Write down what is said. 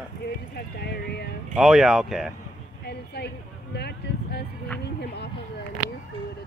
He would just have diarrhea. Oh yeah, okay. And it's like not just us weaning him off of the new food.